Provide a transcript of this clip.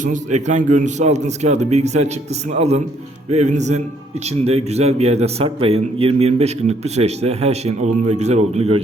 Ekran görüntüsü aldığınız kağıdı bilgisayar çıktısını alın ve evinizin içinde güzel bir yerde saklayın. 20-25 günlük bir süreçte her şeyin olumlu ve güzel olduğunu göreceksiniz.